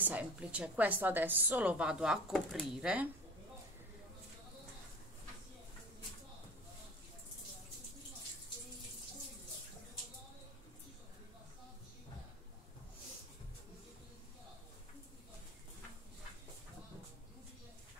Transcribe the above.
Semplice. Questo adesso lo vado a coprire.